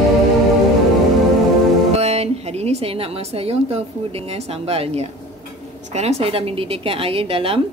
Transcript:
Hari ini saya nak masak yong tofu dengan sambalnya. Sekarang saya dah mendidihkan air dalam.